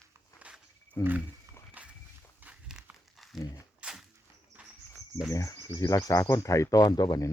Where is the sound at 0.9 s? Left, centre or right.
Left.